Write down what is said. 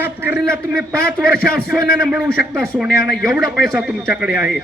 करणीला तुम्ही 5 वर्षात सोन्यानं मिळवू शकता. सोन्यानं एवढा पैसा तुमच्याकडे आहे.